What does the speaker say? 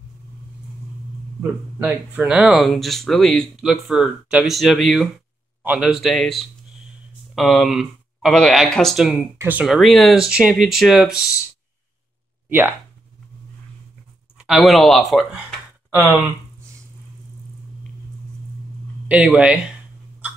But like for now, just really look for WCW on those days. Oh, by the way, I add custom arenas, championships. Yeah. I went all out for it. Anyway.